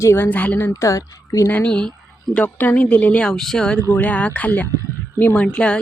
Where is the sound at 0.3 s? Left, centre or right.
Left.